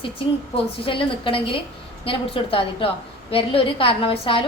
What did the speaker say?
Stitching പൊസിഷനിൽ നിൽക്കണമെങ്കിൽ ഇങ്ങനെ പിടിച്ചു കൊടുത്താൽ മതി കേട്ടോ. വിരലൊരു കാരണവശാലും.